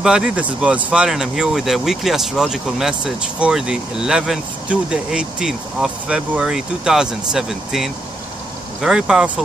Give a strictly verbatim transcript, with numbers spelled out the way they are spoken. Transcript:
Everybody, this is Boaz Fyler, and I'm here with the weekly astrological message for the eleventh to the eighteenth of February two thousand seventeen. Very powerful.